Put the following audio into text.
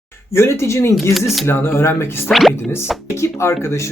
Yöneticinin gizli silahını öğrenmek ister miydiniz? Ekip arkadaşı.